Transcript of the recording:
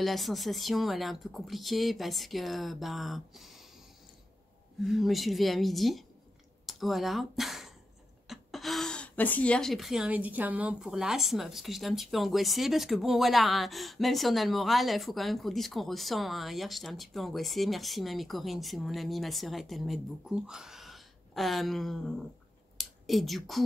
La sensation, elle est un peu compliquée parce que je me suis levée à midi. Voilà. Parce qu'hier, j'ai pris un médicament pour l'asthme, parce que j'étais un petit peu angoissée, parce que bon, voilà, hein, même si on a le moral, il faut quand même qu'on dise ce qu'on ressent. Hein. Hier, j'étais un petit peu angoissée. Merci, mamie Corinne, c'est mon amie, ma sœurette, elle m'aide beaucoup. Et du coup,